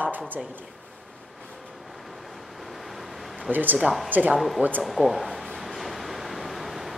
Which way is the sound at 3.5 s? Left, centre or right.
Right.